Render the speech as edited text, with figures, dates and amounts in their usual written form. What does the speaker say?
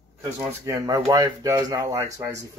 Because once again, my wife does not like spicy food.